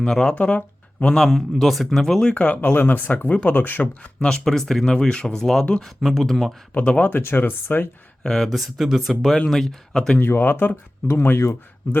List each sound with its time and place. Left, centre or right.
0.0 s speech: centre
0.3 s speech: left
1.1 s speech: centre
2.3 s speech: left
4.2 s speech: centre
4.9 s speech: centre
5.8 s speech: centre
6.7 s speech: left
7.1 s speech: left
8.2 s speech: centre
8.5 s speech: centre
10.2 s speech: left
11.2 s speech: left